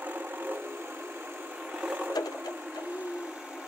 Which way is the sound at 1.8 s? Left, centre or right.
Right.